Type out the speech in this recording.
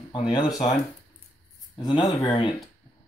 On the other side is another variant.